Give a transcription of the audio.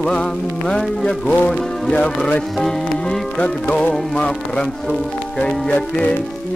Желанная гостья в России, как дома, французская песня.